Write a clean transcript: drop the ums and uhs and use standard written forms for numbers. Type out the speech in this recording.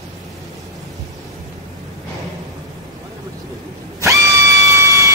Why am I?